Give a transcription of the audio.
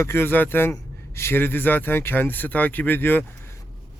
Bırakıyor zaten. Şeridi zaten kendisi takip ediyor.